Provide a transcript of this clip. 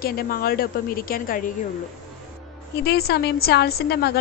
എന്റെ മകളുടെ ഒപ്പം ഇരിക്കാൻ കഴിയുകയുള്ളൂ. ഇതേ സമയം ചാൾസിന്റെ മകൾ